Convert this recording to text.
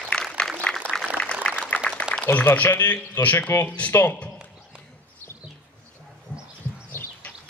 Oznaczeni do szyku, wstąp.